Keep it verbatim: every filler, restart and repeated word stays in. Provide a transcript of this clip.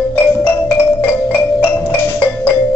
(no speech)